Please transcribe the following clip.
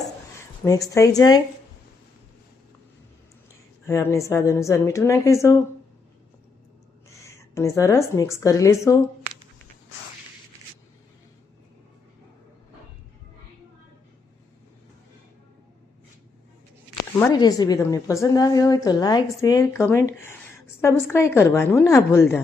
Mix થઈ જાય. હવે આપણે સ્વાદ અનુસાર મીઠું નાખીશું અને સરસ મિક્સ કરી લઈશું. અમારી રેસીપી તમને પસંદ આવી હોય તો like, share, comment, subscribe કરવાનું ના ભૂલતા.